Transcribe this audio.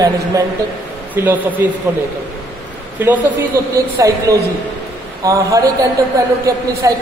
Management philosophies को लेकर। Philosophies होती है एक साइकोलॉजी। हर एक एंटरप्रेन्योर की अपनी।